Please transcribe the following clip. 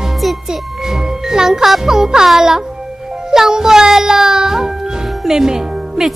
姐姐，人较碰拍啦，人袂啦。妹妹，欲。